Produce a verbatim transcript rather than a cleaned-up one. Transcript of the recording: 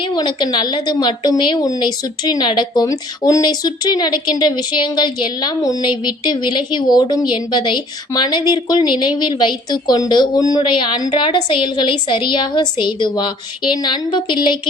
உனக்கு நல்லது மட்டுமே உன்னை சுற்றி நடக்கும். உன்னை சுற்றி நடக்கின்ற விஷயங்கள் எல்லாம் உன்னை விட்டு விலகி ஓடும் என்பதை மனதிற்குள் நினைவில் வைத்து கொண்டு உன்னுடைய அன்றாட செயல்களை சரியாக செய்து வா. என் அன்பு பிள்ளைக்கு.